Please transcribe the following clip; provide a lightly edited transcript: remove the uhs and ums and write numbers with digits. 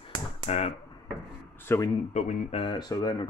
So then I've